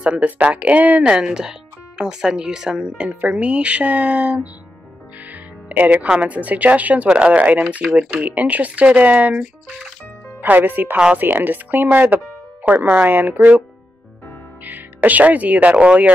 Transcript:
Send this back in and I'll send you some information. Add your comments and suggestions, what other items you would be interested in. Privacy policy and disclaimer. The Portmeirion Group assures you that all your